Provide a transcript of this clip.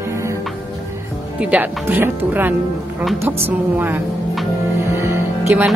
Tidak beraturan, rontok semua. Gimana?